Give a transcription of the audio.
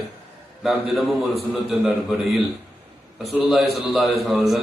நாம் தினமும் ஒரு சுன்னத் என்ற அடிப்படையில் ரசூலுல்லாஹி ஸல்லல்லாஹு அலைஹி வஸல்லம் அவர்கள்.